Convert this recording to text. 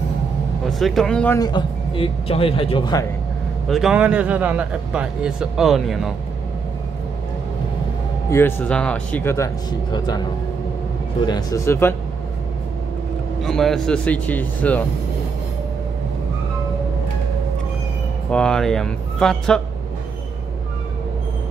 我是刚刚你哦，一将会台900，我是刚刚列车长的112年哦，1月13号汐科站，汐科站哦，15:14，我们是 C74哦，花莲发车。